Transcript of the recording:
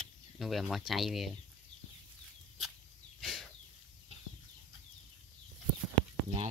នោះវាមកចៃវា។